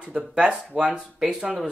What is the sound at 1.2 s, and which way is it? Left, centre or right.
Speech, centre.